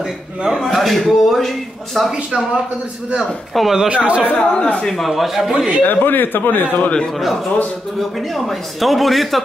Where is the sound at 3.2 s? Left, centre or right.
Centre.